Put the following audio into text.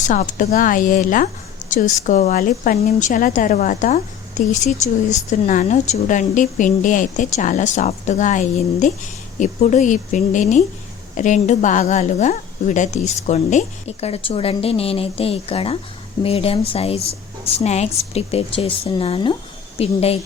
సాఫ్ట్గా అయ్యేలా చూసుకోవాలి. 10 నిమిషాల తర్వాత తీసి చూపిస్తున్నాను. చూడండి, పిండి అయితే చాలా సాఫ్ట్గా అయ్యింది. ఇప్పుడు ఈ పిండిని రెండు భాగాలుగా విడతీసుకోండి. ఇక్కడ చూడండి, నేనైతే ఇక్కడ medium size snacks prepare చేస్తున్నాను. పిండి.